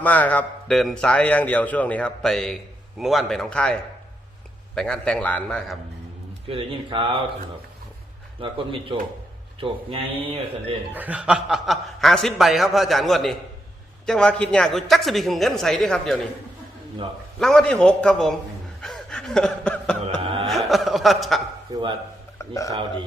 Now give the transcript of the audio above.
มาครับ เดินซ้ายอย่างเดียวช่วงนี้ครับ ไปเมื่อวานไปหนองคาย ไปงานแต่งหลานมาครับ คือได้ยินข่าวสำหรับว่าคนมีโชค โชคใหญ่ว่าซั่นเด้ 50 ใบครับพระอาจารย์งวดนี้ จังว่าคิดยากอยู่ จักสิไปขึ้นเงินไสเด้ครับเดี๋ยวนี้ เนาะ รางวัลที่ 6 ครับผม เอาล่ะ พระอาจารย์ คือว่ามีข่าวดี